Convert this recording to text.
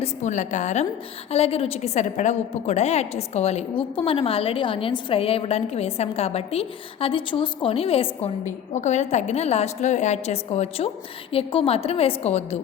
స్పూన్ల కారం, అలాగే రుచికి సరిపడా ఉప్పు కూడా యాడ్ చేసుకోవాలి. ఉప్పు మనం already onions fry అవ్వడానికి వేసాం కాబట్టి అది చూసుకొని వేసుకోండి. ఒకవేళ తగ్గిన లాస్ట్లో యాడ్ చేసుకోవచ్చు, ఎక్కువ మాత్రం వేసుకోవద్దు.